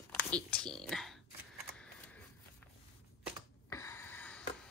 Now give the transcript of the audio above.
18.